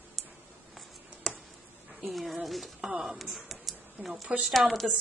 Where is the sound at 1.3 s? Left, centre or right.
Centre.